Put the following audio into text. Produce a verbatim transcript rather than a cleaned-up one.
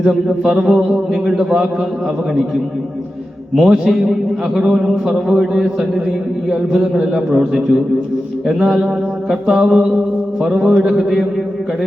ഫറവോ നിങ്ങളുടെ വാക്ക് അവഗണിക്കും. മോശയും അഹറോനും ഫറവോയുടെ സന്നിധിയിൽ ഈ അത്ഭുതങ്ങളെല്ലാം പ്രവർത്തിച്ചു. എന്നാൽ കർത്താവ് ഫറവോയുടെ ഹൃദയം കഠിന.